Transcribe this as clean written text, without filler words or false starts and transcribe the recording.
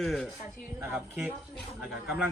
นะครับเค้กแล้วก็กำลัง